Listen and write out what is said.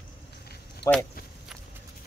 Wait.